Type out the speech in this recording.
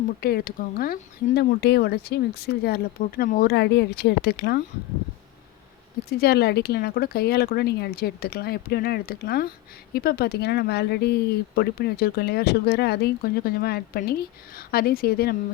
முட்டை எடுத்துக்கோங்க. இந்த முட்டையை உடச்சி மிக்ஸி ஜாரில் போட்டு நம்ம ஒரு அடி அடித்து எடுத்துக்கலாம். மிக்ஸி ஜாரில் அடிக்கலைன்னா கூட கையால் கூட நீங்கள் அடித்து எடுத்துக்கலாம், எப்படி வேணால் எடுத்துக்கலாம். இப்போ பார்த்திங்கன்னா நம்ம ஆல்ரெடி பொடி பண்ணி வச்சுருக்கோம் இல்லையா சுகரை, அதையும் கொஞ்சம் கொஞ்சமாக ஆட் பண்ணி அதையும் சேர்த்து நம்ம.